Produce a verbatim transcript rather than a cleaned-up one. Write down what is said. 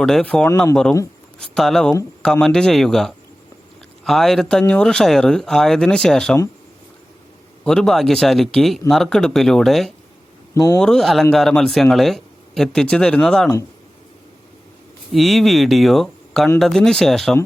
Phone നമ്പറും സ്ഥലവും comment ചെയ്യുക. ആയിരത്തഞ്ഞൂറ് ഷെയർ ആയതിനു ശേഷം ഒരു ഭാഗ്യശാലിക്ക് നറുക്കെടുപ്പിലൂടെ നൂറ് അലങ്കാര മത്സ്യങ്ങളെ എത്തിച്ചു തരുന്നതാണ്. ഈ വീഡിയോ കണ്ടതിന് ശേഷം.